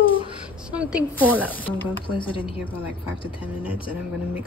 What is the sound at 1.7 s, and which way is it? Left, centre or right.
Speech, centre.